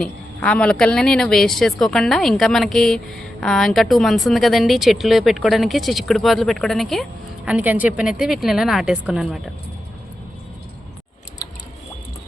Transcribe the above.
ఆ మొలకల్ని నేను వేస్ట్ చేసుకోకుండా ఇంకా మనకి ఇంకా 2 మంత్స్ ఉంది కదండి చెట్లు పెట్టుకోవడానికి, చిక్కుడు పాదులు పెట్టుకోవడానికి, అందుకని చెప్పినైతే వీటిని ఇలా నాటేసుకున్నాను అనమాట.